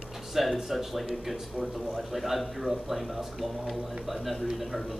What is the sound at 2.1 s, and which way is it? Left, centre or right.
Speech, centre.